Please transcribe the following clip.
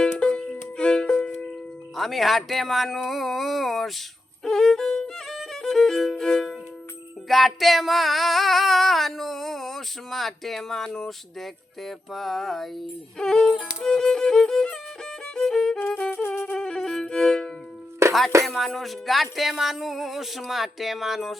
আমি হাটে মানুষ, গাটে মানুষ, মাঠে মানুষ দেখতে পাই। হাটে মানুষ, গাটে মানুষ, মাঠে মানুষ।